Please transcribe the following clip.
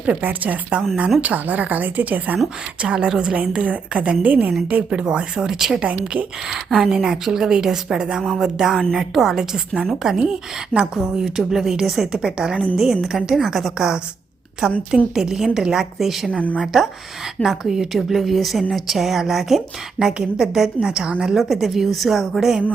Prepare చేస్తూ ఉన్నాను. చాలా రకాలైతే చేశాను. చాలా రోజులైంది కదండి. నేనంటే ఇప్పుడు వాయిస్ ఓవర్ ఇచ్చే టైంకి నేను యాక్చువల్గా వీడియోస్ పెడదామా వద్దా అన్నట్టు ఆలోచిస్తున్నాను. కానీ నాకు యూట్యూబ్లో వీడియోస్ అయితే పెట్టాలని ఉంది. ఎందుకంటే నాకు అదొక సంథింగ్ తెలియని రిలాక్సేషన్ అనమాట. నాకు యూట్యూబ్లో వ్యూస్ ఎన్ని వచ్చాయి, అలాగే నాకేం పెద్ద నా ఛానల్లో పెద్ద వ్యూస్ అవి కూడా ఏం.